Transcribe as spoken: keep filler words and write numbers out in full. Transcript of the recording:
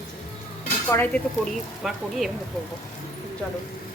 কড়াইতে তো করি বা করি, এভাবে করবো। চলো।